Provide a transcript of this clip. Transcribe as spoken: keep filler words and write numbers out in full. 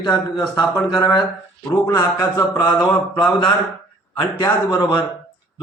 स्थापन कराव्यात, रुग्ण हक्काचं प्रावधान आणि त्याचबरोबर.